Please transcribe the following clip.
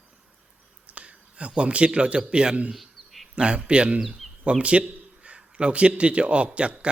ความคิดเราจะเปลี่ยนนะ เปลี่ยนความคิด เราคิดที่จะออกจาก